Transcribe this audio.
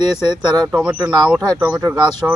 দিয়েছে, তারা টমেটো না ওঠায় টমেটোর গাছ সহ।